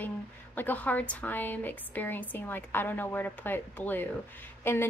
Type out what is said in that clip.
Like a hard time experiencing, like, I don't know where to put blue. And the